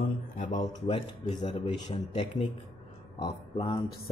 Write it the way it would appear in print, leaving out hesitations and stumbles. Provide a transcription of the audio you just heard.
About wet preservation technique of plant.